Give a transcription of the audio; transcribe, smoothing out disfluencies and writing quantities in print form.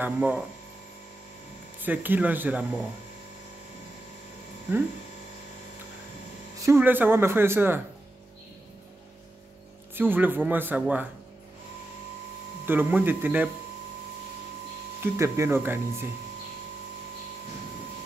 La mort. C'est qui l'ange de la mort? Si vous voulez savoir, mes frères et sœurs, si vous voulez vraiment savoir, dans le monde des ténèbres, tout est bien organisé.